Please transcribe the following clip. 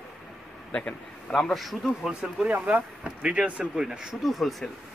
দেখেন, আর আমরা শুধু হোলসেল করি, আমরা রিটেল সেল করি না, শুধু হোলসেল।